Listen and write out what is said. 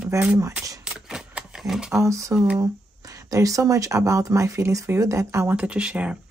Very much. And also, there is so much about my feelings for you that I wanted to share.